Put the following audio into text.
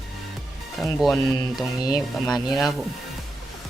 ข้างบนตรงนี้ประมาณนี้นะครับผม